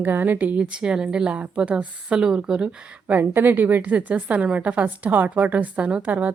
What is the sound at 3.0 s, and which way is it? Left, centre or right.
A woman's voice, right.